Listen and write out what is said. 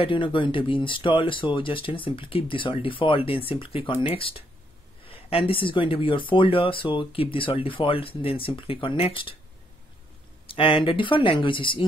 That you're going to be installed, so just simply keep this all default, then simply click on next. And this is going to be your folder, so keep this all default, then simply click on next. And the default language is